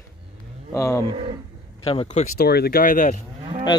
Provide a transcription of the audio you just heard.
Kind of a quick story. The guy that has